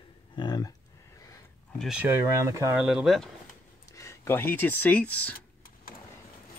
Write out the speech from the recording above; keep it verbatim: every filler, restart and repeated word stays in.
And I'll just show you around the car a little bit. Got heated seats.